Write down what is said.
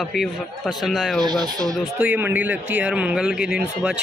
काफ़ी पसंद आया होगा। सो दोस्तों, ये मंडी लगती है हर मंगल के दिन सुबह।